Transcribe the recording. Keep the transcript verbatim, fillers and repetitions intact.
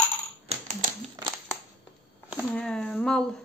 E, mal.